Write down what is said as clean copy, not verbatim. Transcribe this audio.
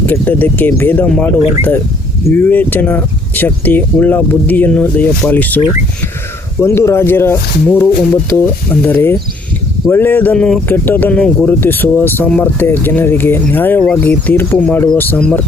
ಕೆಟ್ಟದ್ದಕ್ಕೆ ಭೇದ ಮಾಡುವಂಥ ವಿವೇಚನಾ ಶಕ್ತಿ ಉಳ್ಳ ಬುದ್ಧಿಯನ್ನು ದಯಪಾಲಿಸು. 1 ರಾಜರ 3:9. ಅಂದರೆ ಒಳ್ಳೆಯದನ್ನು ಕೆಟ್ಟದನ್ನು ಗುರುತಿಸುವ ಸಾಮರ್ಥ್ಯ, ಜನರಿಗೆ ನ್ಯಾಯವಾಗಿ ತೀರ್ಪು ಮಾಡುವ ಸಾಮರ್ಥ್ಯ.